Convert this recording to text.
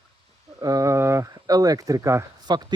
Електрика фактично.